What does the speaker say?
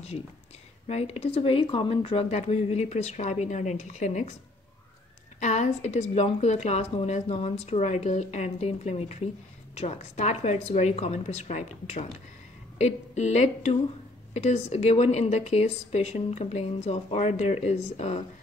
Right? It is a very common drug that we usually prescribe in our dental clinics, as it is belong to the class known as non-steroidal anti-inflammatory drugs. That's why it's a very common prescribed drug. It is given in the case patient complains of or there is a